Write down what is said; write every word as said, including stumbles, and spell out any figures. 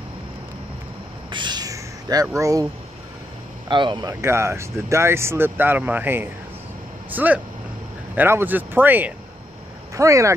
That roll, oh my gosh, the dice slipped out of my hands. Slipped. And I was just praying, praying I